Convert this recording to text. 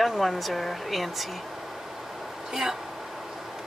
Young ones are antsy. Yeah.